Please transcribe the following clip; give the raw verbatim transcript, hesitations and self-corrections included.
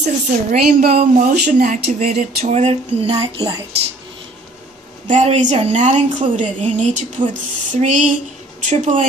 This is the Rainbow Motion Activated Toilet Night Light. Batteries are not included. You need to put three triple A.